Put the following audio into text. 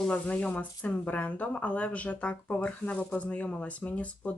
Була знайома з цим брендом, але вже так поверхнево познайомилась. Мені сподобалося.